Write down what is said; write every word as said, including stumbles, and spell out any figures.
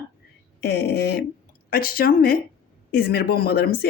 e, açacağım ve İzmir bombalarımızı.